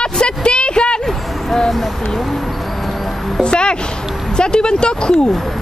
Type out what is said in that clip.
Ze tegen! Met de jongen. Zeg, zet uw tok goed.